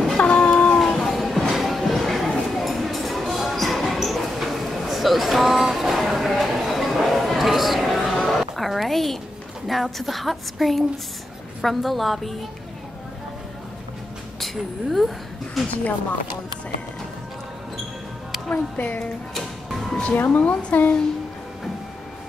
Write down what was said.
Ta-da! So soft. Tasty. All right, now to the hot springs from the lobby to Fujiyama Onsen. Right there. Fujiyama Onsen.